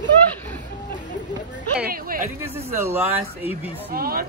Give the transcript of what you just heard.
Okay, wait. I think this is the last ABC.